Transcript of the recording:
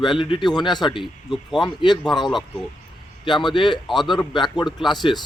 Validity होण्यासाठी जो form 1 भरावा लागतो, त्यामध्ये other backward classes.